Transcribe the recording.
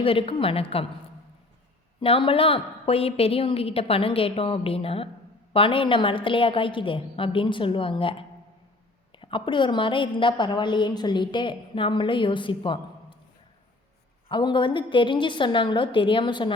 அனைவருக்கும் வணக்கம். நாமெல்லாம் போய் பெரியவங்கக்கிட்ட பணம் கேட்டோம் அப்படின்னா, பணம் என்ன மரத்துலையா காய்க்குது அப்படின்னு சொல்லுவாங்க. அப்படி ஒரு மரம் இருந்தால் பரவாயில்லையேன்னு சொல்லிட்டு நாமளும் யோசிப்போம். அவங்க வந்து தெரிஞ்சு சொன்னாங்களோ தெரியாமல் சொன்னாங்களோ.